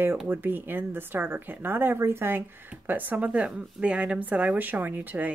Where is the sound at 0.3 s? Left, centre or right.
Right.